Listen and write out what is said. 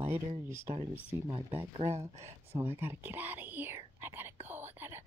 Lighter, you're starting to see my background, so I gotta get out of here. I gotta go. I gotta.